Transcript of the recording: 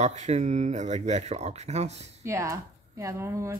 Auction, like the actual auction house? Yeah. Yeah, the one we went.